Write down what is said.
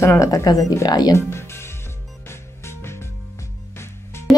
Sono andata a casa di Brian.